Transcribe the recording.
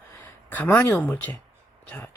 가만히 놓은 물체. 자,